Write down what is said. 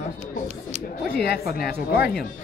Fortunately, that fucking asshole. Guard him.